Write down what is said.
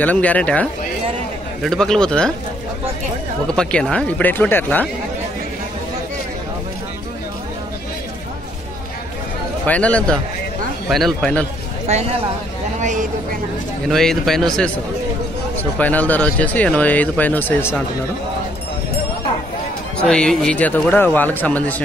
జలం గ్యారెంటీ? రెండు పక్కలు పోతుందా? ఒక పక్కేనా? ఇప్పుడు ఎట్లుంటే అట్లా? ఫైనల్ ఎంత? ఫైనల్ 85 పైన వస్తాయి. సో ఫైనల్ ధర వచ్చేసి 85 పైన వస్తాయి అంటున్నాడు. సో ఈ జత కూడా వాళ్ళకి సంబంధించిన.